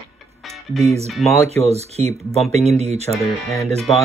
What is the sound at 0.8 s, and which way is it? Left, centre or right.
Speech, centre.